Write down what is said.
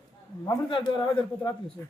મામલતદાર દ્વારા આવેદનપત્ર આપ્યું છે.